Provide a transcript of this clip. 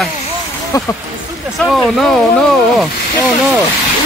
Oh no, no, oh no.